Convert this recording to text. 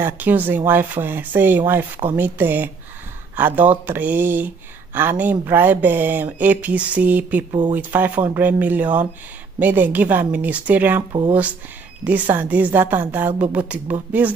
Accuse im wife, say im wife commit adultery and im bribe APC people with 500 million, make dem give am ministerial post, this and this, that and that, gbogbo tigbo.